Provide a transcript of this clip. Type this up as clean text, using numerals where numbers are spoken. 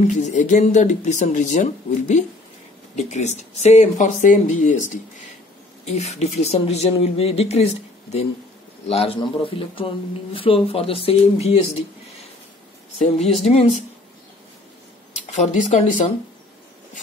Increase, again the depletion region will be decreased. Same for same VSD. If depletion region will be decreased, then large number of electrons will flow for the same VSD. Same VSD means for this condition,